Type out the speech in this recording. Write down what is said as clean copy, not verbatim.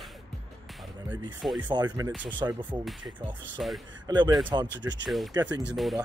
I don't know, maybe 45 minutes or so before we kick off. So a little bit of time to just chill, get things in order.